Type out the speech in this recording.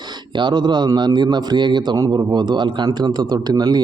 ಯಾರಾದರೂ ಅದನ್ನ ನೀರನ್ನ ಫ್ರೀಯಾಗಿ ತೊಗೊಂಡು ಬರ್ಬೋದು. ಅಲ್ಲಿ ಕಾಣ್ತಿರೋಂಥ ತೊಟ್ಟಿನಲ್ಲಿ.